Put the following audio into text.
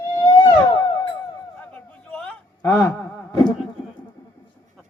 હા.